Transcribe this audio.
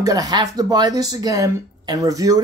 I'm going to have to buy this again and review it.